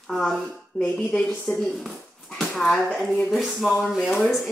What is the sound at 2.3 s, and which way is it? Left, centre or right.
A woman's voice, centre.